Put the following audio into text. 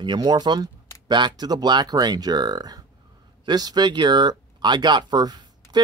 And you morph him back to the Black Ranger. This figure I got for